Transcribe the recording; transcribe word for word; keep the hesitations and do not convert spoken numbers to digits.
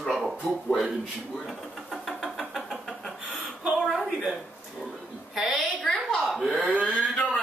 Off a poop wagon, she would. Alrighty then. Alrighty. Hey, Grandpa. Hey, dumbass.